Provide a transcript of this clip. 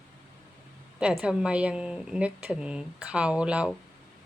แต่ทำไมยังนึกถึงเขาแล้ว